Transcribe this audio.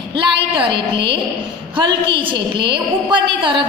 Lighter એટલે હલકી છે, એટલે ઉપરની તરફ.